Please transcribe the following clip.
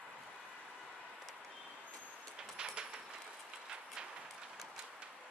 (no speech)